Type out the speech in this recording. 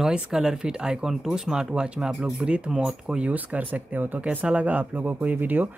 Noise ColorFit Icon 2 smart watch में आप लोग ब्रीथ मोड को यूज़ कर सकते हो। तो कैसा लगा आप लोगों को ये वीडियो?